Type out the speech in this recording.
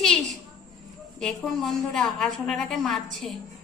দেখুন বন্ধুরা, আরশোলাটাকে মারছে।